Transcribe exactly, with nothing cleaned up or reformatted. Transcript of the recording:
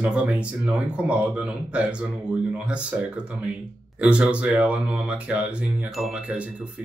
Novamente, não incomoda, não pesa no olho, não resseca também. Eu já usei ela numa maquiagem, aquela maquiagem que eu fiz.